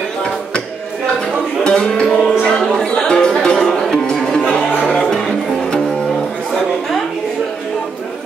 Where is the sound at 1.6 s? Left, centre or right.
Centre.